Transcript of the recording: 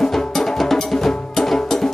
(no speech)